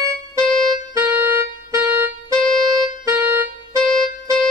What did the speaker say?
(no speech)